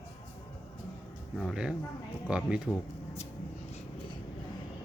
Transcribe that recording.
เอาแล้วประกอบไม่ถูก